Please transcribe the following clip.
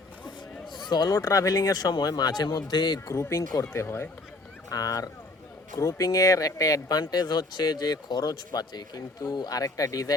Solo ট্রাভেলিংয়ের সময় মাঝে মধ্যে গ্রুপিং করতে হয়, আর গ্রুপিংয়ের একটা অ্যাডভান্টেজ হচ্ছে যে খরচ বাঁচে, কিন্তু আরেকটা।